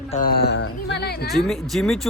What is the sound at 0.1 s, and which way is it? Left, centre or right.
Speech, left.